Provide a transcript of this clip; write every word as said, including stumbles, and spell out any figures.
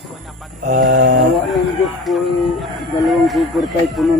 Ah, Awa ng Diyos po, eh, dalawang super typhoon.